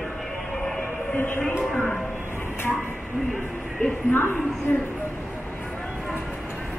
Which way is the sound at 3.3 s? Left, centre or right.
Centre.